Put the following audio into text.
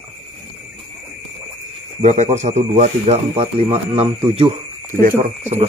Berapa ekor? 1, 2, 3, 4, 5, 6, 7. 7 ekor sebelah.